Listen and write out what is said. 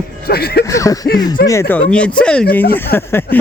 Nie, to nie celnie, nie.